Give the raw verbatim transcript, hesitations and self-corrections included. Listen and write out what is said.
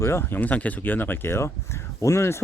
고요. 영상 계속 이어나갈게요. 오늘.